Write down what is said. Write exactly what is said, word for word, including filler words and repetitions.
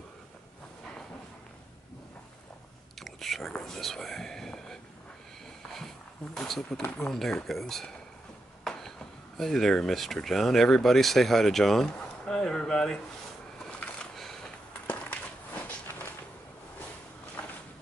Let's try going this way. What's up with it going? There it goes. Hey there, Mister John. Everybody say hi to John. Hi, everybody.